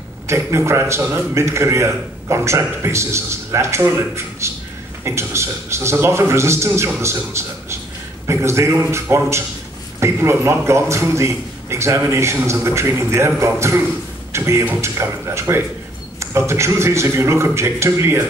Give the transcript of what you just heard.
Technocrats on a mid-career contract basis as lateral entrance into the service. There's a lot of resistance from the civil service because they don't want people who have not gone through the examinations and the training they have gone through to be able to come in that way. But the truth is, if you look objectively at